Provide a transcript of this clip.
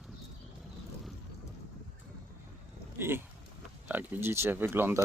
I jak widzicie, wygląda.